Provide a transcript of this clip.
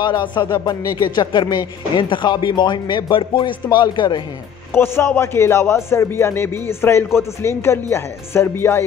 सदर बनने के चक्कर में इंतखाबी मुहिम में भरपूर इस्तेमाल कर रहे हैं। कोसावा के अलावा सर्बिया ने भी इसराइल को तस्लीम कर लिया है। सर्बिया